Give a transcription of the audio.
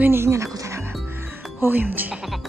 Hinihingal ako talaga. OMG.